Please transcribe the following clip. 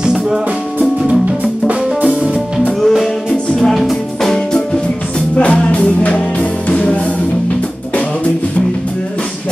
Smør. Du er min slanke fiber, kirsebær og min fitness.